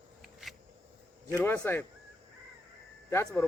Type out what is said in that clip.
झिरवाळ साहेब, त्याचबरोबर.